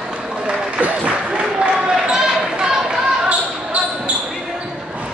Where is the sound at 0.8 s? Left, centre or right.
Right.